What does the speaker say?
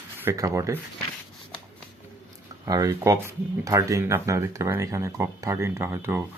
প্রেক্ষাপটে। আর ওই COP 13 আপনারা দেখতে পারেন, এখানে COP 13টা হয়তো।